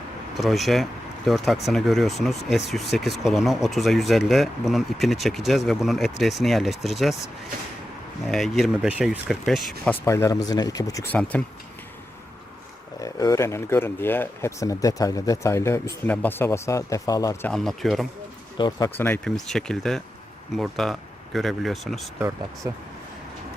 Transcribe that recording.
Proje 4 aksını görüyorsunuz. S108 kolonu 30'a 150. Bunun ipini çekeceğiz ve bunun etriyesini yerleştireceğiz. 25'e 145. Paspaylarımız yine 2,5 santim. Öğrenin, görün diye hepsini detaylı detaylı üstüne basa basa defalarca anlatıyorum. 4 aksına ipimiz çekildi. Burada görebiliyorsunuz 4 aksı.